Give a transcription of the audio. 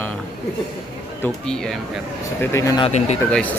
2 p.m. So titingnan natin dito guys.